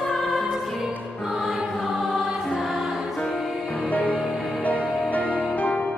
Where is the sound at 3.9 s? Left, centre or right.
Left.